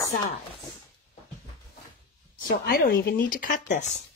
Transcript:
Size. So I don't even need to cut this.